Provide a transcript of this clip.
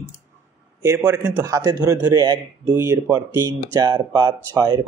এরপরে কিন্তু হাতে ধরে ধরে 1 2, এরপর 3 4 5 6।